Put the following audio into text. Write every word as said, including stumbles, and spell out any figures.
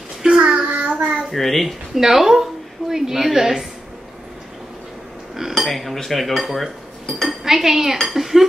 You ready? No? Holy Jesus. Okay, I'm just gonna go for it. I can't.